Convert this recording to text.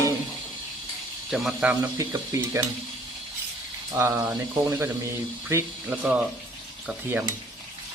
จะมาตำน้ำพริกกะปิกัน ในโคกนี้ก็จะมีพริกแล้วก็กระเทียม